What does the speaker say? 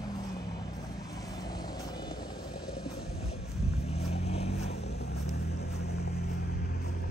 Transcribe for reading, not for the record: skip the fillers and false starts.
(no speech)